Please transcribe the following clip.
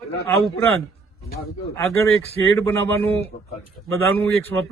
આ ઉપરાંત આગળ એક શેડ બનાવવાનું બધાનું એક સ્વપ્ન.